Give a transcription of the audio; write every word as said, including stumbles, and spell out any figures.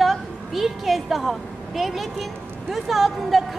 Bir kez daha devletin gözaltında